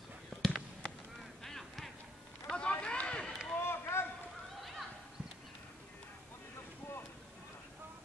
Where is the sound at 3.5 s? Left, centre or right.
Left.